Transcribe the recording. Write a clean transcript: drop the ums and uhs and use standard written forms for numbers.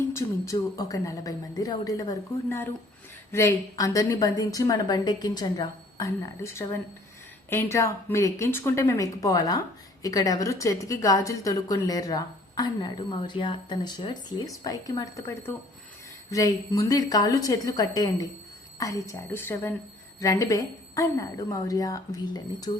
ఇంచుమించు ఒక 40 మంది రౌడీల వరకు ఉన్నారు. రేయ్, అందర్నీ బంధించి మన బండి ఎక్కించండ్రా అన్నాడు శ్రవణ్. ఏంట్రా మీరు ఎక్కించుకుంటే మేము ఎక్కిపోవాలా? ఇక్కడెవరూ చేతికి గాజులు తొడుక్కుని లేర్రా అన్నాడు మౌర్య తన షర్ట్ స్లీవ్స్ పైకి మడత పెడుతూ. రేయ్, ముందు కాళ్ళు చేతులు కట్టేయండి అరిచాడు శ్రవణ్. రండి బే అన్నాడు మౌర్య వీళ్ళని.